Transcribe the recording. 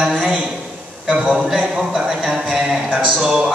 ให้กระผมได้พบกับอาจารย์แพร And so